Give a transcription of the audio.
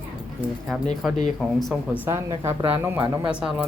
โอเคครับนี่ข้อดีของทรงขนสั้นนะครับ ร้านน้องหมาน้องแมวซาลอน